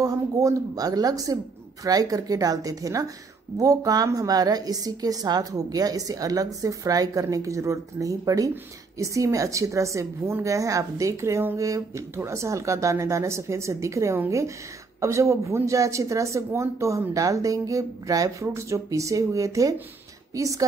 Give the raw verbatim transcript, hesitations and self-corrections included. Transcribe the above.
हम गोंद अलग से फ्राई करके डालते थे ना, वो काम हमारा इसी के साथ हो गया। इसे अलग से फ्राई करने की ज़रूरत नहीं पड़ी, इसी में अच्छी तरह से भून गया है। आप देख रहे होंगे थोड़ा सा हल्का दाने दाने सफ़ेद से दिख रहे होंगे। अब जब वो भून जाए अच्छी तरह से गोंद तो हम डाल देंगे ड्राई फ्रूट्स जो पीसे हुए थे। पीस कर।